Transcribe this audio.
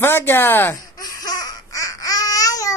مفاجأة.